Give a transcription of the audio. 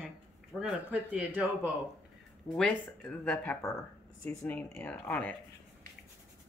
We're going to put the adobo with the pepper seasoning on it.